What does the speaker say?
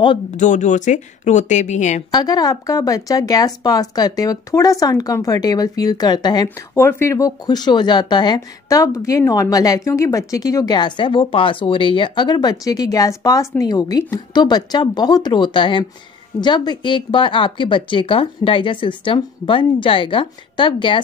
बहुत जोर जोर से रोते भी हैं। अगर आपका बच्चा गैस पास करते वक्त थोड़ा सा अनकंफर्टेबल फील करता है और फिर वो खुश हो जाता है, तब ये नॉर्मल है, क्योंकि बच्चे की जो गैस है वो पास हो रही है। अगर बच्चे की गैस पास नहीं होगी तो बच्चा बहुत रोता है। जब एक बार आपके बच्चे का डाइजेस्ट सिस्टम बन जाएगा तब गैस